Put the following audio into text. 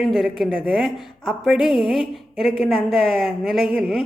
இருக்கின்றது. அப்படி இருக்கின்ற அந்த நிலையில்.